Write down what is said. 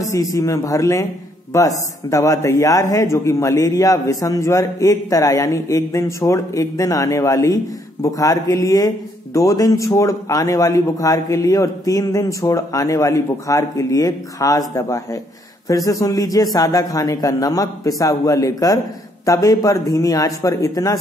शीशी में भर लें। बस दवा तैयार है, जो कि मलेरिया, विषम ज्वर, एक तरह यानी एक दिन छोड़ एक दिन आने वाली बुखार के लिए, 2 दिन छोड़ आने वाली बुखार के लिए और 3 दिन छोड़ आने वाली बुखार के लिए खास दवा है। फिर से सुन लीजिए, सादा खाने का नमक पिसा हुआ लेकर तवे पर धीमी आंच पर इतना।